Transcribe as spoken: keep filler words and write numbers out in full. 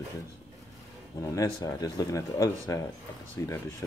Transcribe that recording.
Just went on that side. Just looking at the other side, I can see that it shut.